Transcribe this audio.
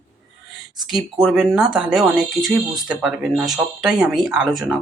Skip করবেন না, তাহলে অনেক কিছুই বুঝতে পারবেন না। সবটাই আমি আলোচনা।